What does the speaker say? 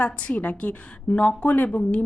পাচ্ছি নাকি নকল এবং